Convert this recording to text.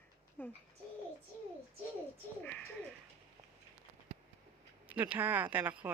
ดูท่าแต่ละคน